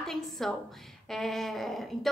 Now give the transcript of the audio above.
Atenção. Então,